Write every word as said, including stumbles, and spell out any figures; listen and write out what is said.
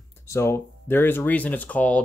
So there is a reason it's called.